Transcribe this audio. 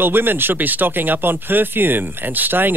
Well, women should be stocking up on perfume and staying